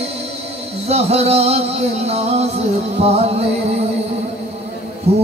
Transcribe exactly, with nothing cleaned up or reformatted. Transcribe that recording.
ज़हरा के नाज पाले।